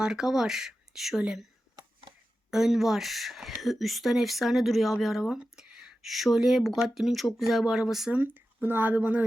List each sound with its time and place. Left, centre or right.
0.0 s speech: centre
2.5 s speech: centre
8.1 s speech: right